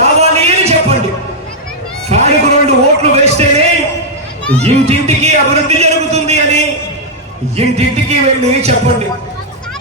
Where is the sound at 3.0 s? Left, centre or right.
Right.